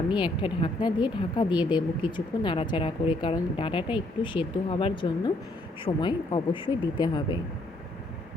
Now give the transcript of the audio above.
আমি একটা ঢাকনা দিয়ে ঢাকা দিয়ে দেবো কিছুক্ষণ নাড়াচাড়া করে, কারণ ডাঁটাটা একটু সেদ্ধ হওয়ার জন্য সময় অবশ্যই দিতে হবে।